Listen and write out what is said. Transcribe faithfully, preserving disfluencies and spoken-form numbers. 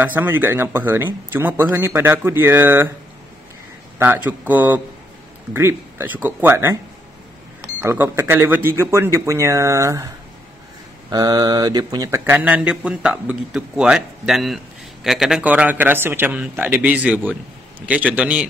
Sama juga dengan peha ni. Cuma peha ni pada aku dia tak cukup grip, tak cukup kuat eh. Kalau kau tekan level tiga pun dia punya uh, dia punya tekanan dia pun tak begitu kuat dan kadang-kadang kau orang akan rasa macam tak ada beza pun. Okey, contoh ni.